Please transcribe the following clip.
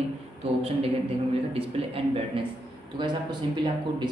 तो ऑप्शन देखने को मिलेगा display and brightness. तो गाइस आपको सिंपली आपको।